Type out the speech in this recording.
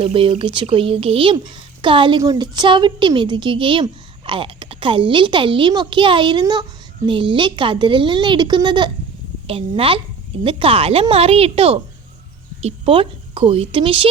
ഉപയോഗിച്ച് കൊയ്യുകയും കാലുകൊണ്ട് ചവിട്ടി മെതിക്കുകയും കല്ലിൽ തല്ലിയുമൊക്കെ ആയിരുന്നു നെല്ല് കതിരിൽ നിന്ന് എടുക്കുന്നത്. എന്നാൽ ഇന്ന് കാലം മാറിയിട്ടോ. ഇപ്പോൾ കൊയ്ത്ത് മെഷീൻ.